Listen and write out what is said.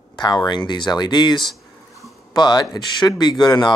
powering these LEDs, but it should be good enough.